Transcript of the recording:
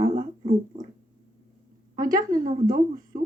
В рупор. Одягнена в довгу сукню.